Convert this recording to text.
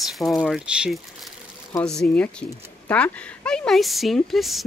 Forte, rosinha aqui, tá? Aí mais simples,